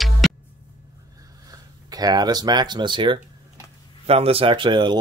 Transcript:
Catus Maximus here. Found this actually at a